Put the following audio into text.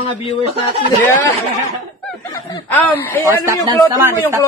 Mga viewers natin. Yeah. Ano yung clothing mo, yung